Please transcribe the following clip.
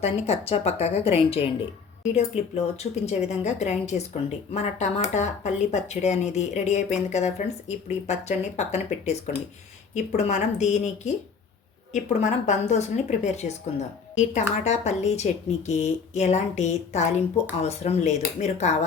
దాన్ని కచ్చా పక్కగా గ్రైండ్ చేయండి. వీడియో క్లిప్లో చూపించే విధంగా గ్రైండ్ చేసుకోండి. మన టమాటా పల్లి పచ్చడి అనేది రెడీ అయిపోయింది కదా ఫ్రెండ్స్. ఇప్పుడు ఈ పచ్చడిని పక్కన పెట్టేసుకోండి. ఇప్పుడు మనం బందోసుల్ని ప్రిపేర్ చేసుకుందాం. ఈ టమాటా పల్లీ చట్నీకి ఎలాంటి తాలింపు అవసరం లేదు. మీరు